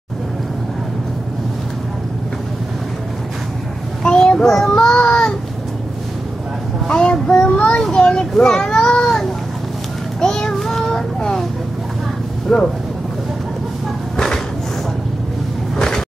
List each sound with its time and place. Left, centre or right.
4.0 s child singing: centre
4.7 s child singing: left
6.9 s a child's voice: centre
10.2 s child singing: centre
12.5 s speech: centre
14.1 s a sound: centre
15.7 s music: centre